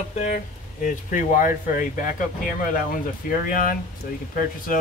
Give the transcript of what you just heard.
Up there is pre-wired for a backup camera. That one's a Furrion, so you can purchase